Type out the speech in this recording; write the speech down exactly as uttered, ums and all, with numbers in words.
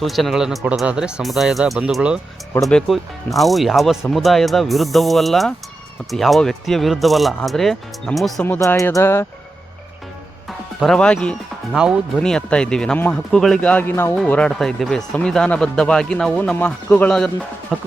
ಸೂಚನೆಗಳನ್ನು ಕೊಡೋದಾದರೆ ಸಮುದಾಯದ ಬಂಧುಗಳು ಕೊಡಬೇಕು. ನಾವು ಯಾವ ಸಮುದಾಯದ ವಿರುದ್ಧವೂ ಅಲ್ಲ ಮತ್ತು ಯಾವ ವ್ಯಕ್ತಿಯ ವಿರುದ್ಧವಲ್ಲ. ಆದರೆ ನಮ್ಮ ಸಮುದಾಯದ ಪರವಾಗಿ ನಾವು ಧ್ವನಿ ಎತ್ತಾ ಇದ್ದೀವಿ. ನಮ್ಮ ಹಕ್ಕುಗಳಿಗಾಗಿ ನಾವು ಹೋರಾಡ್ತಾ ಇದ್ದೇವೆ. ಸಂವಿಧಾನಬದ್ಧವಾಗಿ ನಾವು ನಮ್ಮ ಹಕ್ಕುಗಳನ್ನು ಹಕ್ಕು.